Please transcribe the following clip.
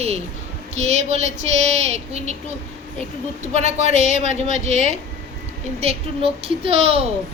কে বলেছে? কুইন একটু একটু দুত্তুপানা করে মাঝে মাঝে, কিন্তু একটু নক্ষিত।